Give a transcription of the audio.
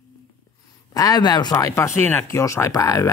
Äyväy saipa, siinäkin on saipa äyvä.